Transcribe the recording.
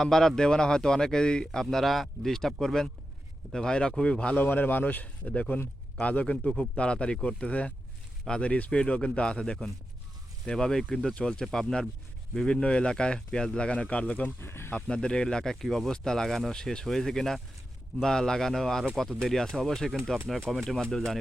Number আর দেবো না, হয়তো অনেকেই আপনারা ডিস্টার্ব করবেন। তো ভাইরা খুবই ভালো মনের মানুষ, দেখুন কাজও কিন্তু খুব তাড়াতাড়ি করতেছে, কাজের স্পিডও কিন্তু আছে দেখুন। তো এভাবেই কিন্তু চলছে পাবনার বিভিন্ন এলাকায় পেঁয়াজ লাগানোর কার্যক্রম। আপনাদের এলাকায় কী অবস্থা, লাগানো শেষ হয়েছে কিনা বা লাগানো আরও কত দেরি আছে, অবশ্যই কিন্তু আপনারা কমেন্টের মাধ্যমে জানিয়ে।